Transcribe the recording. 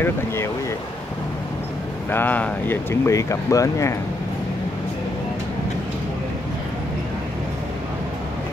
Rất là nhiều quý vị. Đó, giờ chuẩn bị cập bến nha.